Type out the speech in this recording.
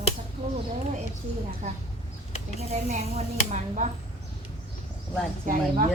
สักครู่เด้อ FC นะคะ เป็นจะได้แมงวันนี้มันบ่ ว่าสิมันเย